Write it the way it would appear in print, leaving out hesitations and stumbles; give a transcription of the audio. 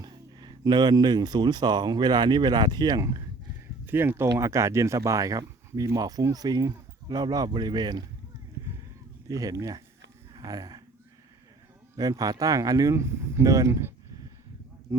เนิน102เวลานี้เวลาเที่ยง เที่ยงตรงอากาศเย็นสบายครับ มีหมอกฟุ้งฟิ้งรอบๆบริเวณ ที่เห็นเนี่ย เนินผาตั้งอันนี้เนิน